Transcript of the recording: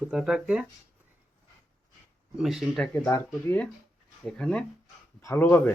সুতাটাকে মেশিনটাকে দাঁড় করিয়ে এখানে ভালোভাবে।